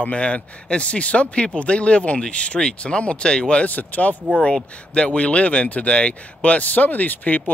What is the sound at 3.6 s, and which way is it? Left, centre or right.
Speech, left.